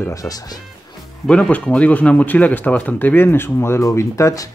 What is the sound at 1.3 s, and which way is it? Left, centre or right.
Speech, centre.